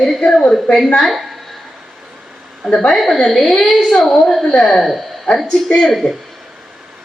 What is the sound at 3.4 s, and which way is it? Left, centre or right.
Speech, centre.